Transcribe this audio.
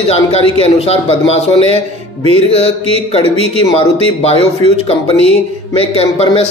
जानकारी के अनुसार बदमाशों ने भीड़ की कड़बी की मारुति बायोफ्यूज कंपनी में कैंपर में